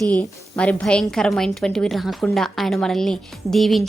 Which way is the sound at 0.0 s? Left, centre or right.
Centre.